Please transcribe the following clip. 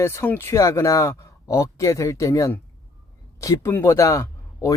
성취하거나 얻게 될 때면 기쁨보다